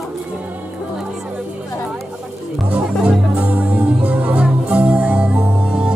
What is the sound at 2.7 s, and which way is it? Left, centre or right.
Music, right.